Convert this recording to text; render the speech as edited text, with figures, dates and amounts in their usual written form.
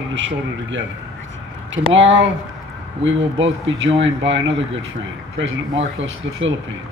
To shoulder together. Tomorrow, we will both be joined by another good friend, President Marcos of the Philippines.